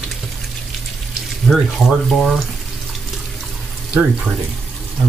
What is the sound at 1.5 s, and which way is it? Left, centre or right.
Speech, centre.